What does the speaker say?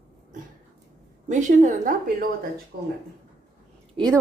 Machine இருந்தால் பில்லோவை தச்சுக்கோங்க. இது.